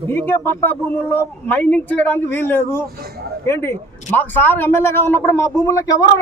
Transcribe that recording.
BK పట్టా భూముల్లో mining చేయడానికి వీలు లేదు. ఏంటి మాకు సార్ ఎమ్మెల్యేగా ఉన్నప్పుడు మా భూముల్లోకి ఎవరు